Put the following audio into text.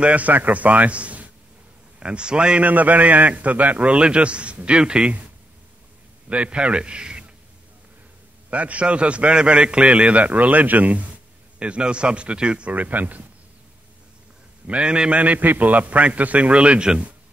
Their sacrifice, and slain in the very act of that religious duty, they perished. That shows us very, very clearly that religion is no substitute for repentance. Many, many people are practicing religion.